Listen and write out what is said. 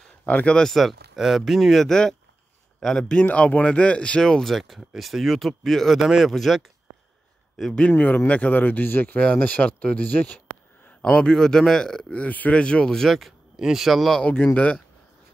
Arkadaşlar 1000 üyede, yani 1000 abonede şey olacak. İşte YouTube bir ödeme yapacak. Bilmiyorum ne kadar ödeyecek veya ne şartla ödeyecek. Ama bir ödeme süreci olacak. İnşallah o günde.